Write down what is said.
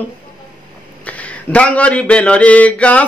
ଧାଙ୍ଗରି ବେଲରେ ଗାଁ।